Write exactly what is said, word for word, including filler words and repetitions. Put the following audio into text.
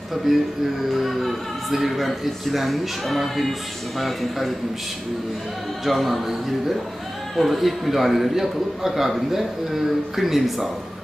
Tabii e, zehirden etkilenmiş ama henüz hayatını kaybetmemiş e, canlarla ilgili de orada ilk müdahaleleri yapılıp akabinde e, kliniğimize aldık.